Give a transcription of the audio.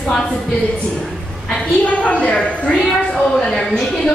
Responsibility. And even from they're 3 years old and they're making those